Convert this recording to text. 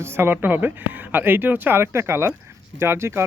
সালোয়ারটা হবে। আর এইটা হচ্ছে আরেকটা কালার, যার যে কালার।